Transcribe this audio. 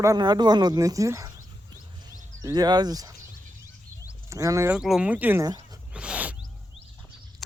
અડવાનો જ નથી. એ આજ એને એકલો મૂકીને.